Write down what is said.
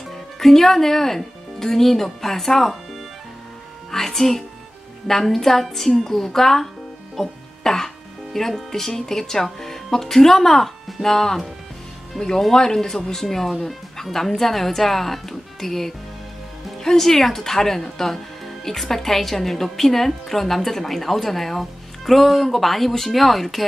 그녀는 눈이 높아서 아직 남자친구가 없다. 이런 뜻이 되겠죠. 막 드라마나 뭐 영화 이런 데서 보시면 막 남자나 여자 또 되게 현실이랑 또 다른 어떤 expectation을 높이는 그런 남자들 많이 나오잖아요. 그런 거 많이 보시면 이렇게.